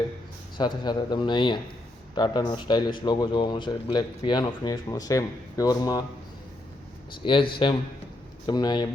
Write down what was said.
સાથે સાથે તમને અહીંયા ટાટાનો સ્ટાઇલિશ લોગો જોવા મળશે. બ્લેક પિયાનો ફિનિશમાં, સેમ પ્યોરમાં એ જ સેમ તમને અહીંયા.